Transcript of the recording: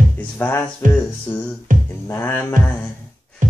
It's vice versa in my mind.